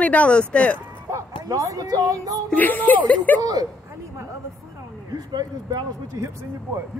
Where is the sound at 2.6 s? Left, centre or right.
Left.